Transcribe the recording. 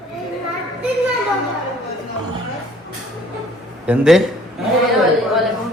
എന്തേ?